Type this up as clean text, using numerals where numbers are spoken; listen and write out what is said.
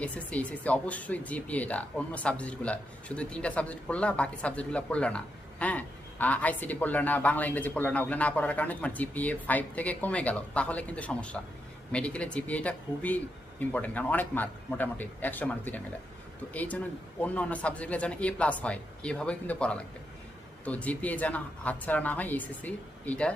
SSC HSC অবশ্যই জিপিএটা, অন্য সাবজেক্টগুলো, শুধু তিনটা সাবজেক্ট পড়লা, বাকি সাবজেক্টগুলো পড়লা না, হ্যাঁ, আইসিটি পড়লা না, বাংলা ইংরেজি পড়লা না, ওগুলো না পড়ার কারণে তোমার জিপিএ 5 থেকে কমে গেল, তাহলে কিন্তু সমস্যা। মেডিকেলের জিপিএটা খুবই ইম্পর্টেন্ট, কারণ অনেক মার্ক, মোটামুটি 100 মার্ক দুইটা মিলে। তো এই জন্য অন্য অন্য সাবজেক্টগুলো যেন এ প্লাস হয়, এভাবেই কিন্তু পড়া লাগবে। তো জিপিএ যেন হাতছাড়া না হয় এইচএসসি, এইটা।